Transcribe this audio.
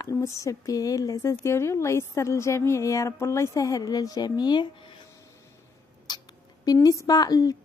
المتتبعين العزاز ديالي، والله يسر للجميع يا رب، والله يسهل على الجميع. بالنسبة.